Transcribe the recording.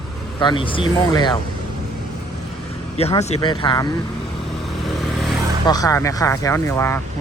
ตอนนี้4 โมงแล้ว เดี๋ยวเราสิไปถาม พ่อค้าแม่ค้าแถวนี้ว่า